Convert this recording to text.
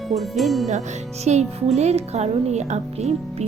করবেন না, সেই ভুলের কারণে আপনি।